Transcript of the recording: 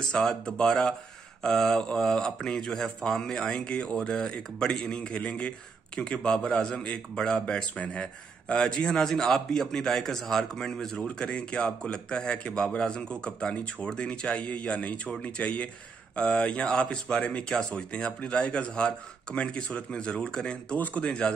साथ दोबारा अपनी जो है फॉर्म में आएंगे और एक बड़ी इनिंग खेलेंगे, क्योंकि बाबर आजम एक बड़ा बैट्समैन है। जी हाँ नाज़रीन, आप भी अपनी राय का इजहार कमेंट में ज़रूर करें। क्या आपको लगता है कि बाबर आजम को कप्तानी छोड़ देनी चाहिए या नहीं छोड़नी चाहिए, या आप इस बारे में क्या सोचते हैं? अपनी राय का इजहार कमेंट की सूरत में ज़रूर करें। दोस्त को दें इजाज़त।